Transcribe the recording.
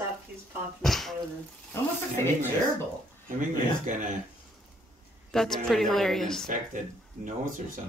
He's popping out of Almost looks like a gerbil. Hemingway's gonna. That's pretty hilarious. Infected nose or something.